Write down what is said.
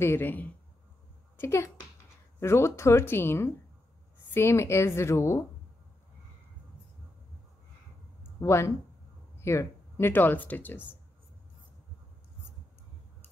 दे रहे हैं, ठीक है। Row 13 same as row 1 here, knit all stitches.